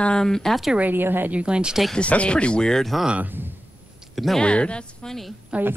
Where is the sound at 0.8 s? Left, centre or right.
Right.